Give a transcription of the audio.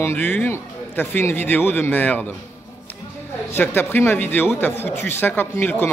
T'as fait une vidéo de merde. C'est-à-dire que t'as pris ma vidéo, t'as foutu 50 000 commentaires.